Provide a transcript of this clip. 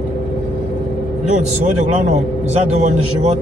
Ljudi su ovdje uglavnom zadovoljni životom.